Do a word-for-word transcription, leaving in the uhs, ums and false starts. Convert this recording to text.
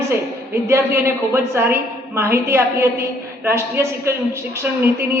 વિશે વિદ્યાર્થીઓને ખૂબ જ સારી માહિતી આપી હતી. રાષ્ટ્રીય શિક્ષણ શિક્ષણ નીતિની.